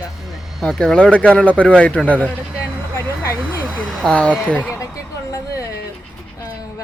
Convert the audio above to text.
Okay, വിളവെടുക്കാനുള്ള പരുവായിട്ടുണ്ട് അത്. എടുക്കാനുള്ള പരുവം കഴിഞ്ഞിരിക്കുന്നു. ഓക്കെ. ഇടയ്ക്കൊക്കെ ഉള്ളത്.